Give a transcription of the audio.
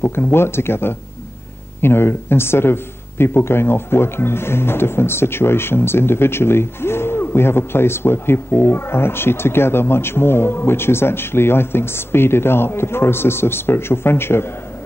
People can work together, instead of people going off working in different situations individually, we have a place where people are actually together much more, which has actually, I think, speeded up the process of spiritual friendship.